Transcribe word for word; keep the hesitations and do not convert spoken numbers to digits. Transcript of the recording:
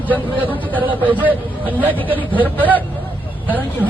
जनजागृती करायला पाहिजे आणि या ठिकाणी घरपरत, कारण की.